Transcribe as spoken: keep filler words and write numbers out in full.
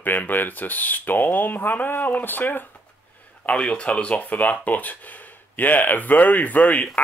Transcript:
Baneblade, it's a Stormhammer, I want to say. Ali will tell us off for that, but yeah, a very, very...